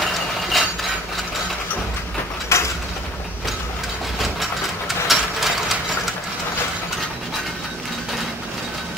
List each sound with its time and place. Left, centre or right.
0.5 s mechanisms: centre
2.5 s mechanisms: left
4.2 s mechanisms: centre